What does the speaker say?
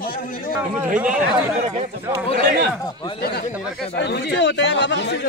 नीचे होता है।